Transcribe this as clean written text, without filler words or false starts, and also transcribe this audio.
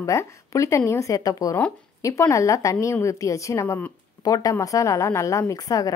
நம்ம புளித்தண்ணியும் சேர்த்த போகிறோம். இப்போ நல்லா தண்ணியும் ஊற்றியாச்சு. நம்ம போட்ட மசாலாலாம் நல்லா மிக்ஸ் ஆகிற.